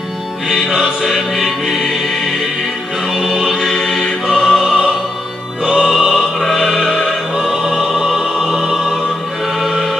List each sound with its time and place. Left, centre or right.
0.5 s music: centre
3.3 s music: centre
4.3 s opera: centre
5.7 s music: centre
7.5 s music: centre
8.5 s choir: centre